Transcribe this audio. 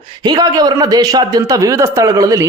ಹೀಗಾಗಿ ಅವರನ್ನ ದೇಶಾದ್ಯಂತ ವಿವಿಧ ಸ್ಥಳಗಳಲ್ಲಿ.